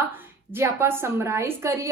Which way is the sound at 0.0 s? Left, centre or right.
Right.